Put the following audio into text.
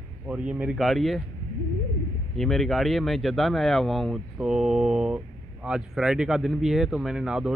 और ये मेरी गाड़ी है, ये मेरी गाड़ी है। मैं जद्दा में आया हुआ हूँ, तो आज फ्राइडे का दिन भी है, तो मैंने नहा धो।